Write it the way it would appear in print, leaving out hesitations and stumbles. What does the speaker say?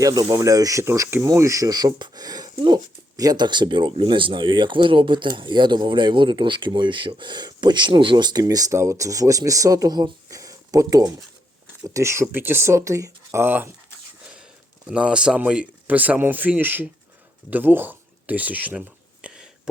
Я додаю ще трошки моющого, щоб, ну, я так собі роблю, не знаю, як ви робите. Я додаю воду трошки моющого. Почну жорсткі міста от з 800-го, потім 1500, а при самому фініші 2000.